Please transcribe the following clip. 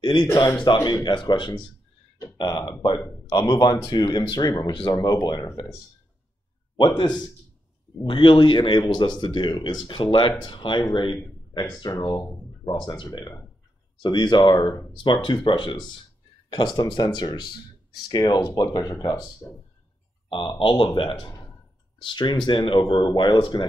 Anytime, stop me, ask questions. But I'll move on to mCerebrum, which is our mobile interface. What this really enables us to do is collect high-rate external raw sensor data. So these are smart toothbrushes, custom sensors, scales, blood pressure cuffs. All of that streams in over wireless connection.